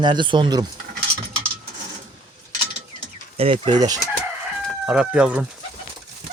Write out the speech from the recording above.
Nerede son durum? Evet beyler. Arap yavrum.